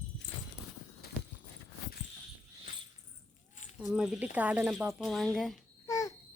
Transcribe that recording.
நம்ம வீட்டு கார்டனை பார்ப்போம் வாங்க.